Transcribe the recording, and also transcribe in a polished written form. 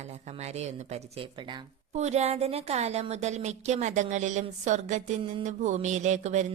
മാലാഖമാരെ ഒന്ന് പരിചയപ്പെടാം. പുരാതന കാലം മുതൽ മിക്ക മതങ്ങളിലും സ്വർഗത്തിൽ നിന്ന് ഭൂമിയിലേക്ക് വരുന്ന